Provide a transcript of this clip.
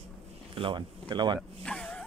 Tidak lawan, tidak lawan.